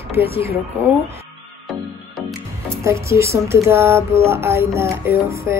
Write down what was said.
5 rokov. Taktiež som teda bola aj na EOFE.